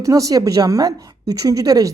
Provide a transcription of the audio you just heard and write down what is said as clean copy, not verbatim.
Nasıl yapacağım ben? Üçüncü derecede.